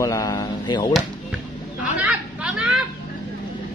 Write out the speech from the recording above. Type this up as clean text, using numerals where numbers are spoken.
Là hy hữu lắm.